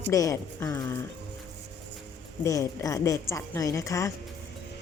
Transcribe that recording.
แดดจัดหน่อยนะคะ